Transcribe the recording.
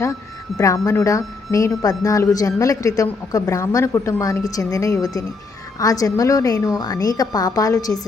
బ్రాహ్మణుడా, నేను 14 జన్మల క్రితం ఒక బ్రాహ్మణ కుటుంబానికి చెందిన యువతిని. ఆ జన్మలో నేను అనేక పాపాలు చేశాను.